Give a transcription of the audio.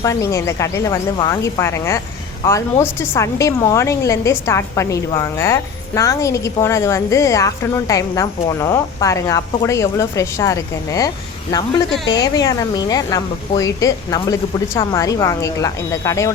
நீங்கள் இந்த கடையில் வந்து வாங்கி பாருங்கள். ஆல்மோஸ்ட் சண்டே மார்னிங்லேருந்தே ஸ்டார்ட் பண்ணிடுவாங்க. நாங்கள் இன்றைக்கி போனது வந்து ஆஃப்டர்நூன் டைம் தான் போனோம். பாருங்கள், அப்போ கூட எவ்வளோ ஃப்ரெஷ்ஷாக இருக்குன்னு. நம்மளுக்கு தேவையான மீனை நம்ம போயிட்டு நம்மளுக்கு பிடிச்ச மாதிரி வாங்கிக்கலாம். இந்த கடையோட.